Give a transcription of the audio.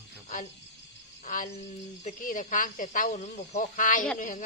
อันตะกี้นะค้างใส่เต้านั้นบ่พอคายเลย.